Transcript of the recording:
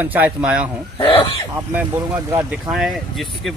पंचायत में आया हूँ। आप मैं बोलूँगा जरा दिखाएं जिसके।